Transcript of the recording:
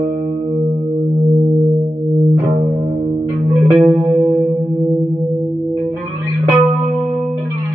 (no speech)